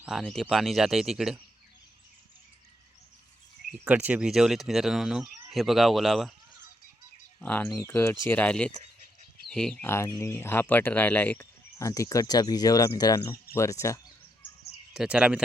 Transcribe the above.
आणि ते पाणी जात आहे तिकडं. इकडचे भिजवलेत मित्रांनो, हे बघा ओलावा, आणि इकडचे राहिलेत हे, आणि हा पट राहिला एक, आणि तिकडचा भिजवला मित्रांनो वरचा. तर चला मित्रांनो.